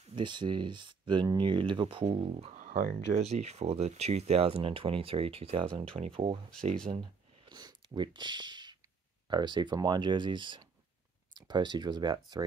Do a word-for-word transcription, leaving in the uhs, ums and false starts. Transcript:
This is the new Liverpool home jersey for the two thousand twenty-three two thousand twenty-four season, which I received from MyJerseys. Postage was about three.